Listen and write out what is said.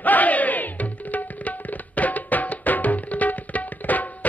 (no speech)